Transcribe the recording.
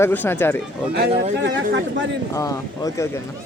Krishnachari. Okay okay okay అన్న.